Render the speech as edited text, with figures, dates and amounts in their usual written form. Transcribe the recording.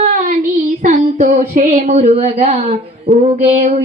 నీ సంతోషే మురువగా ఊగే.